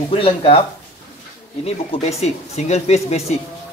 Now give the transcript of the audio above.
Buku ni lengkap. Ini buku basic, single phase basic.